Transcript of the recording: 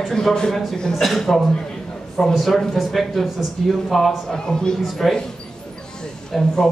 Documents, you can see from a certain perspective the steel parts are completely straight, and from